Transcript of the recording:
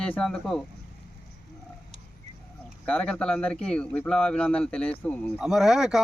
చేసినందుకు కార్యకర్తలందరికీ విప్లవాభినందనలు తెలియజేస్తూ అమర్ హై.